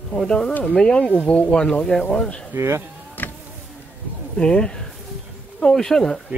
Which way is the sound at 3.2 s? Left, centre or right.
Left.